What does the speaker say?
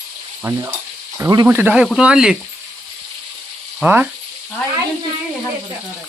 आणि एवढी मोठी डहाळे कुठून आणली? हा. आई गेलती की हरभरा काढायला.